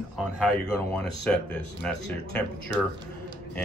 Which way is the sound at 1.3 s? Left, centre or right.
Centre.